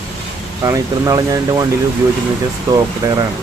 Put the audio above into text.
കാരണം ഇത്രയും നാൾ ഞാൻ എന്റെ വണ്ടിയിൽ ഉപയോഗിച്ചതെന്ന് വെച്ചാൽ സ്റ്റോക്ക് ടയറാണ്.